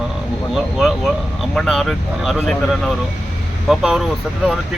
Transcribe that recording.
ಅಮ್ಮಣ್ಣ ಆರೋಲೇಕರನವರು ಪಾಪ ಅವರು ಸತತ ಒಂದು ತಿಂಗಳು.